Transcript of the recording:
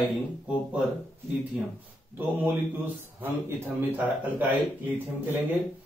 Copper lithium, दो molecules हम methyl alkyl lithium के लेंगे।